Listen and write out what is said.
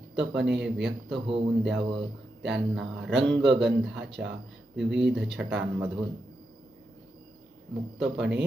मुक्तपणे व्यक्त होऊन द्यावं त्यांना रंगगंधाच्या विविध छटांमधून मुक्तपणे.